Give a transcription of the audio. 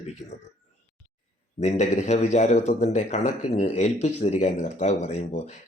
ലഭിക്കുന്നത്. നിന്റെ ഗൃഹവിചാരകത്വത്തിന്റെ കണക്കിങ്ങ് ഏൽപ്പിച്ചു തരിക എന്ന് കർത്താവ് പറയുമ്പോൾ.